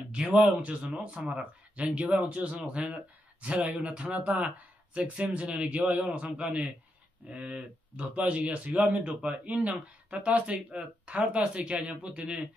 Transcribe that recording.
དགེ་བ་ཡོང་ཅེས་སུ་ནོག་བསམ་མ་རག། གཞན་དགེ་བ་ཡོང་ཅེས་སུ་ནོག་ཟེར་ར་ཡོད་ན་ཐ་ན་ད་ཙེག་སེམས་ཟེར་ན་ནི་དགེ་བ་ཡོང་ནོག་བསམ་ཀ་ནས་འདོད་པ་ཞིག་ཡ་སུ་ཡོད་མི་འགྲོ་པ་ཡིན་ནང་ད་ལྟ་སྟེ་མཐར་ལྟ་སྟེ་ཁྱ་མཉམ་པོ་དེ་ནས།